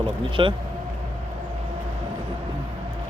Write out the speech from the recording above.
Holowniczy.